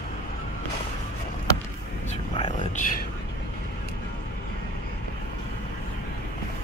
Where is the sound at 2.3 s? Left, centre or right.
Left.